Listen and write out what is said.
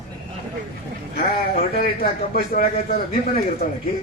ಹಾ, ಹೋಟೆಲ್ ಇಟ್ಟ ಕಂಬಸ್ತಿ ಒಳಗೆ ಇರ್ತಾರೆ, ನಿಮ್ಮ ಮನೆಗೆ ಇರ್ತಾಳಕಿ.